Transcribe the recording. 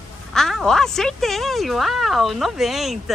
Ah, ó, acertei! Uau, 90.